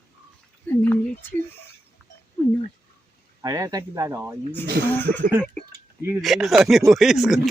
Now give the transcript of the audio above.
ನಿಂಗೆ ಮುಂದುವರ್ಸ. ಹಳೆ ಕಟ್ಟಿ ಬೇಡ, ಈಗ ಈಗ ಈಗ. ವಯಸ್ಸು.